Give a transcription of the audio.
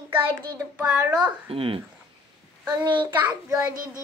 गरिदिनु पर्यो। अनि काट गरिदिनु।